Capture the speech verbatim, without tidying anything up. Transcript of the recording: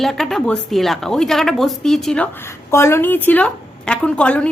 এলাকাটা বস্তি এলাকা, ওই জায়গাটা বস্তি ছিল, কলোনি ছিল, এখন কলোনি।